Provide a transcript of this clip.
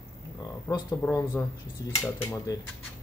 Просто бронза, 60-я модель.